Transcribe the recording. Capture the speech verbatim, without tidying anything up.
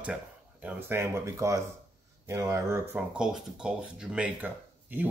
You know what I'm saying? But because, you know, I work from coast to coast, Jamaica, U